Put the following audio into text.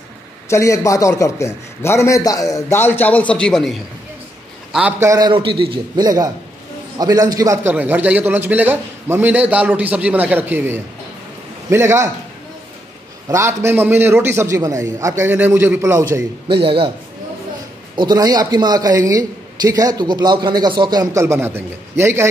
चलिए एक बात और करते हैं। घर में दाल चावल सब्जी बनी है, आप कह रहे हैं रोटी दीजिए, मिलेगा? अभी लंच की बात कर रहे हैं, घर जाइए तो लंच मिलेगा? मम्मी ने दाल रोटी सब्जी बना के रखी हुई है, मिलेगा? रात में मम्मी ने रोटी सब्जी बनाई है, आप कहेंगे नहीं मुझे भी पुलाव चाहिए, मिल जाएगा? उतना ही आपकी माँ कहेंगी ठीक है तुमको पुलाव खाने का शौक है, हम कल बना देंगे, यही कहेंगे।